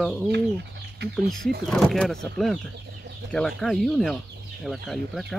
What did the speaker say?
O princípio que eu quero essa planta, que ela caiu, né, ó. Ela caiu para cá.